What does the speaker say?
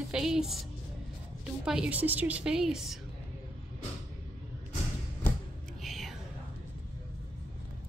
Face. Don't bite your sister's face. Yeah.